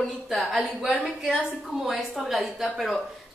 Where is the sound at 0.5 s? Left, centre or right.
Centre.